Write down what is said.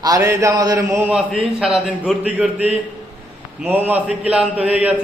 আর এই যে আমাদের মৌমাছি সারাদিন ঘুরতে ঘুরতে মৌমাছি ক্লান্ত হয়ে গেছে।